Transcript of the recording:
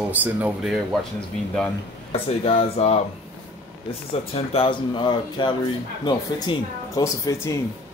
Sitting over there watching this being done. I say, guys, this is a 10,000 calorie, no, 15, close to 15.